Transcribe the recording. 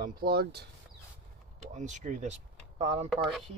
Unplugged. We'll unscrew this bottom part here.